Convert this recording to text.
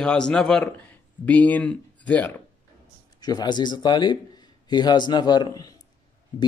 Has never been there. شوف عزيزي الطالب، he has never.